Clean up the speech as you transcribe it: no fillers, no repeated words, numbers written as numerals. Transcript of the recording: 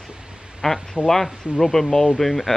Atlas Rubber Molding.